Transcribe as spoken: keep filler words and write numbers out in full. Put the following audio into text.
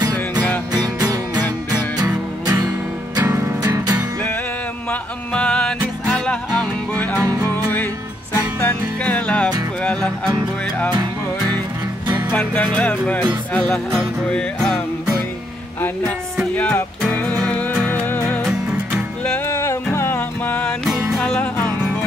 Tengah rindu menderu. Lemak manis alah amboi amboi, santan kelapa alah amboi amboi, pandang manis alah amboi amboi, anak siapa? Lemak manis alah amboi.